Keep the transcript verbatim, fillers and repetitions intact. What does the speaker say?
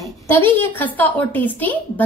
तभी ये खस्ता और टेस्टी।